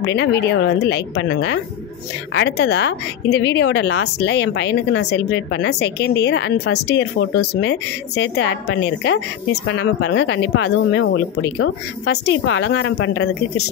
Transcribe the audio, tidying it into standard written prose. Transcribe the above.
அப்படின்னா வீடியோவை வந்து லைக் பண்ணுங்கள். அடுத்ததாக இந்த வீடியோவோட லாஸ்ட்டில் என் பையனுக்கு நான் செலிப்ரேட் பண்ண second year and first year ஃபோட்டோஸுமே சேர்த்து ஆட் பண்ணியிருக்கேன். மிஸ் பண்ணாமல் பாருங்கள், கண்டிப்பாக அதுவுமே உங்களுக்கு பிடிக்கும். ஃபஸ்ட்டு இப்போ அலங்காரம் பண்ணுறதுக்கு கிருஷ்ண.